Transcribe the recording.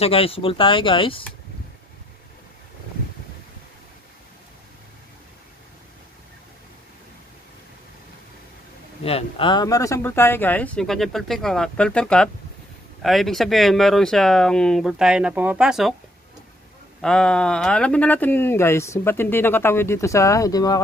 So guys, voltahe guys. Yan. Meron siyang voltahe guys, yung kanyang filter cap. Ibig sabihin, meron siyang voltahe na pumapasok. Alamin na natin guys, ba't hindi nakatawid dito sa, hindi.